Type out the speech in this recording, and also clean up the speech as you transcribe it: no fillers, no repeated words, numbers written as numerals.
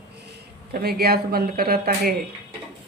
तर मी गॅस बंद करत आहे.